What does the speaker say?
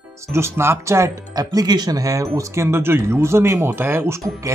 जो Snapchat application है उसके अंदर जो यूजर नेम होता है उसको